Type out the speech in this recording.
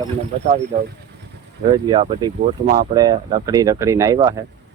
તમને બતાવી દઉં. જોઈ લ્યો, આ બધી ગોટમાં આપણે રખડી રખડીને આવ્યા છે.